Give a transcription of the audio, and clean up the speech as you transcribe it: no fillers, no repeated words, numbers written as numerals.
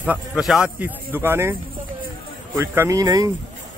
प्रसाद की दुकानें, कोई कमी नहीं।